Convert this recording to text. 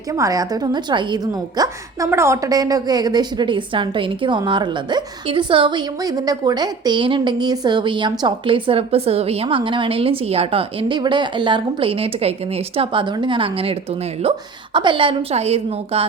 അറിയാത്തവരൊന്ന് try ചെയ്ത് നോക്കുക. നമ്മുടെ ഓട്ടടേന്റെ ഒക്കെ ഏകദേശം ഒരു ടേസ്റ്റാണ് കേട്ടോ എനിക്ക് തോന്നാറുള്ളത്. ഇത് സെർവ് ചെയ്യുമ്പോൾ ഇതിന്റെ കൂടെ തേനുണ്ടെങ്കിൽ സെർവ് ചെയ്യാം, chocolate syrup serve ചെയ്യാം, അങ്ങനെ വേണമെങ്കിലും ചെയ്യാം കേട്ടോ. എന്റെ ഇവിടെ എല്ലാവർക്കും പ്ലെയിനായിട്ട് കഴിക്കുന്നത് ഇഷ്ടം. അപ്പോൾ അതുകൊണ്ട് ഞാൻ അങ്ങനെ എടുത്തുന്നേ ഉള്ളൂ. അപ്പോൾ എല്ലാവരും ട്രൈ ചെയ്ത് നോക്കുക.